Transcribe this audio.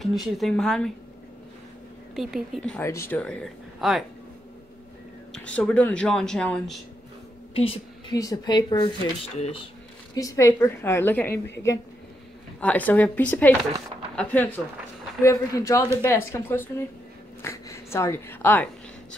Can you see the thing behind me? Beep, beep, beep. Alright, just do it right here. Alright. So we're doing a drawing challenge. Piece of paper. Here, just do this. Piece of paper. Alright, look at me again. Alright, so we have a piece of paper, a pencil. Whoever can draw the best, come close to me. Sorry. Alright. So